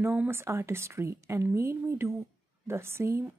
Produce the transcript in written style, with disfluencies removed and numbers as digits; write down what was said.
Enormous artistry and made me do the same.